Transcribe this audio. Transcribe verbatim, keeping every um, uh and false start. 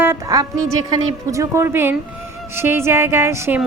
আপনি যেখানে পুজো করবেন সেই জায়গায় সে।